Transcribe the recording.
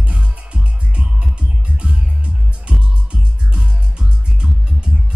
(no speech)